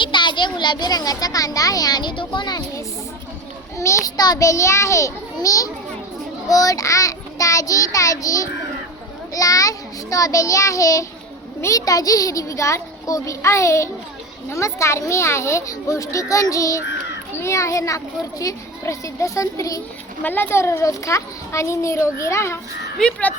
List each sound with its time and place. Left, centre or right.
0.0 s a child's voice: left
3.8 s a child's voice: left
6.5 s child singing: left
11.6 s a child's voice: left
20.2 s a child's voice: left